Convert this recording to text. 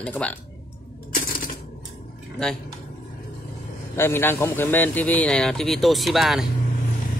Đây các bạn. Đây. Đây mình đang có một cái main TV này là TV Toshiba này.